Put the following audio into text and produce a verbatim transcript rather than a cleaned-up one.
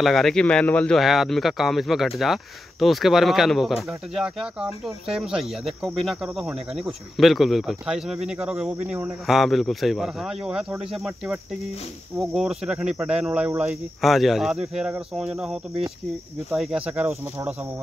लगा रहे कि मैनुअल जो है आदमी का काम इसमें घट जा, तो उसके बारे में क्या अनुभव करा? घट जा क्या, काम तो सेम सही है, देखो बिना करो तो होने का नहीं कुछ भी। बिल्कुल बिल्कुल। अट्ठाईस में भी नहीं करोगे वो भी नहीं होने का। हाँ बिल्कुल सही बात है। हाँ यो है थोड़ी सी मट्टी वट्टी की वो गौर से रखनी पड़े उड़ाई उड़ाई की। हाँ जी हाँ जी। आदमी फिर अगर सोचना हो तो बीच की जुताई कैसा करे उसमें थोड़ा सा वो।